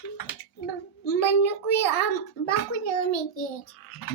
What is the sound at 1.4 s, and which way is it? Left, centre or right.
A child's voice, left.